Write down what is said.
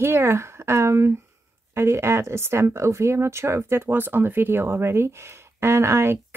Here, I did add a stamp over here. I'm not sure if that was on the video already. And I